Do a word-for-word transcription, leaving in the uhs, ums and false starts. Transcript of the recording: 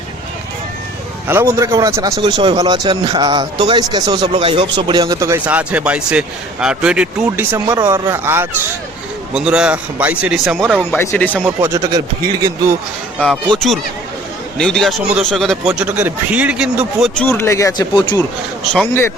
Hello বন্ধুরা, কেমন আছেন? আশা করি সবাই ভালো আছেন। আহ, তো গাইস, कैसे हो सब लोग? I hope सब बढ़िया होंगे। তো গাইস, আজ है বাইশে twenty two December और আজ বন্ধুরা বাইশে ডিসেম্বর এবং বাইশে ডিসেম্বর পর্যটকের ভিড় কিন্তু আহ, প্রচুর। নিউ দীঘা সমুদ্র সৈকতে পর্যটকের ভিড় কিন্তু প্রচুর লেগে আছে, প্রচুর। সঙ্গে।